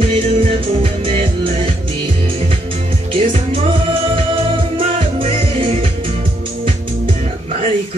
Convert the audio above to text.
Wait around for a man like me. Guess I'm on my way. I mighty.